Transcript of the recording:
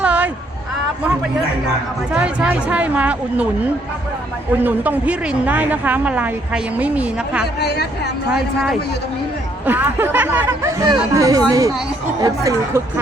เลย ใช่ใช่ใช่มาอุดหนุน อุดหนุนตรงพี่รินได้นะคะ มาลัยใครยังไม่มีนะคะ ใช่ใช่ มาอยู่ตรงนี้ด้วย นี่นี่ FC คึกคัก